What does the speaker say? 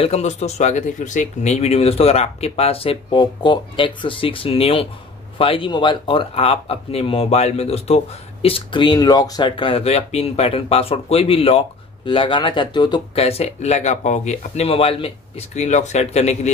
Welcome दोस्तों, स्वागत है फिर से एक नई वीडियो में। दोस्तों अगर आपके पास है Poco X6 Neo 5G mobile और आप अपने मोबाइल में दोस्तों screen lock set करना चाहते हो या pin pattern password कोई भी लॉक लगाना चाहते हो तो कैसे लगा पाओगे अपने मोबाइल में screen lock set करने के लिए।